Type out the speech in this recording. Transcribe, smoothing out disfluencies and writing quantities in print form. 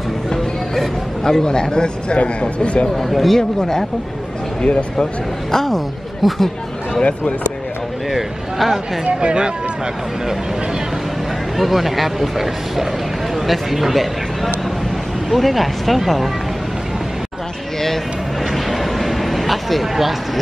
Are we going to Apple? That was going to the cell phone place? Yeah, we're going to Apple. Yeah, that's closer. Oh. Well, that's what it said on there. Oh, okay. But now it's not coming up. We're going to Apple first, so that's even better. Oh, they got Soho. Gracias. I said gracias.